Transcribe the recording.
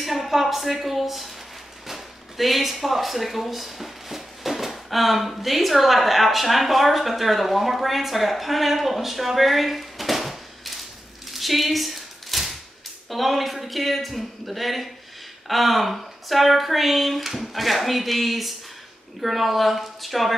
Kind of popsicles. These popsicles. These are like the Outshine bars, but they're the Walmart brand. So I got pineapple and strawberry, cheese, bologna for the kids and the daddy, sour cream. I got me these granola strawberry.